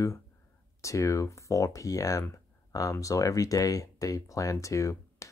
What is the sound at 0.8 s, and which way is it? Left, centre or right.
Speech, left.